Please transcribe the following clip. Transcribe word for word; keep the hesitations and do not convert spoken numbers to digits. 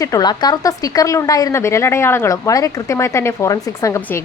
ട്ടുള്ള കറുത്ത സ്റ്റിക്കറിലുണ്ടായിരുന്ന വിരലടയാളങ്ങളും വളരെ കൃത്യമായി തന്നെ ഫോറൻസിക് സംഘം.